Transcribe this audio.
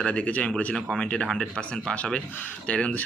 দেখেছি, আমি বলেছিলাম কমেন্টের 100% পাস হবে, তাই এটা কিন্তু।